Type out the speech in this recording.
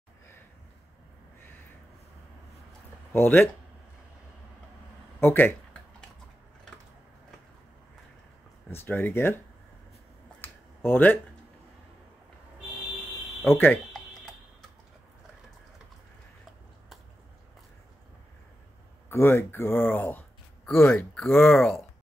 Hold it. Okay. Let's try it again. Hold it. Okay. Good girl. Good girl.